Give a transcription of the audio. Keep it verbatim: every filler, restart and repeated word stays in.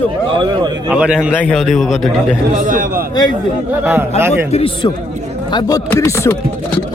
আবার এখন রাখিয়াও দিব কতটি দেখেন। এই যে। হ্যাঁ, রাখেন। বত্রিশশো আর বত্রিশশো।